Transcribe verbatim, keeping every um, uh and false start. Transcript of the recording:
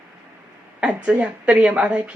อาจจะอยากเตรียมอะไร